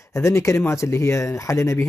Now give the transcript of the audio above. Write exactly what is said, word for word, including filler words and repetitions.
هذني الكلمات اللي هي حلينا بهن.